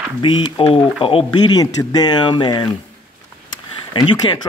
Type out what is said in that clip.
Be obedient to them, and you can't trust.